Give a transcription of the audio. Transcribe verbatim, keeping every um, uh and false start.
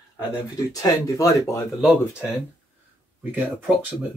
And then if we do ten divided by the log of ten, we get approximately